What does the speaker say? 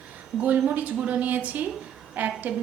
গোলমরিচ গুঁড়ো নিয়েছি 1 টেবিল।